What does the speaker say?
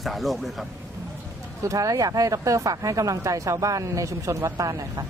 ษาโรคด้วยครับ สุดท้ายแล้วอยากให้ดรฝากให้กำลังใจชาวบ้านในชุมชนวัดตาลหน่อยค่ะ